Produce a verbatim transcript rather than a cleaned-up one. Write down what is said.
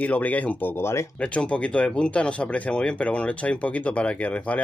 Y lo obliguéis un poco, ¿vale? Le echo un poquito de punta, no se aprecia muy bien, pero bueno, le echo ahí un poquito para que resbale.